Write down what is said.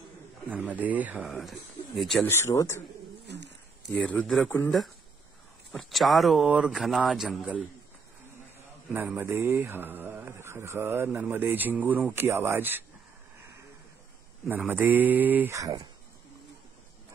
नर्मदे हर। ये जल स्रोत, ये रुद्रकुंड और चारों ओर घना जंगल। नर्मदे हर हर हर नर्मदे। झिंगुरों की आवाज। नर्मदे हर।